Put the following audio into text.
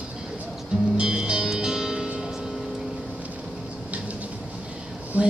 When